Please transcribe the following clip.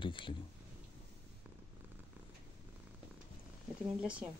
Зрителями. Это не для съемки.